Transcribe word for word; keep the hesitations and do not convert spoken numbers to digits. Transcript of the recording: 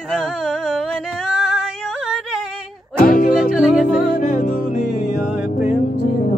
যৌবন আয়ো রে, ওই ফিলে চলে গেছে। দুনিয়ায় প্রেম যে।